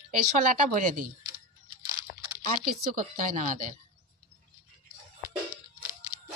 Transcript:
এই শলাটা ভরে দিই, আর কিচ্ছু করতে হয় না আমাদের।